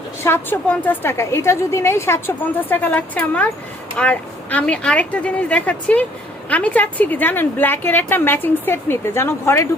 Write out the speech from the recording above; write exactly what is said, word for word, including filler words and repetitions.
সাতশো পঞ্চাশ টাকা। এটা যদি নেই, সাতশো পঞ্চাশ টাকা লাগছে আমার। আর আমি আরেকটা জিনিস দেখাচ্ছি। আমি চাচ্ছি কি জানেন, ব্ল্যাকের একটা ম্যাচিং সেট নিতে, যেন ঘরে ঢুক।